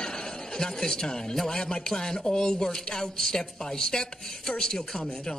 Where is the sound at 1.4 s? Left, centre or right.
Centre.